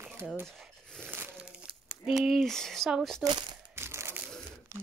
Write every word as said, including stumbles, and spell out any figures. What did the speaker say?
Those. These sour stuff.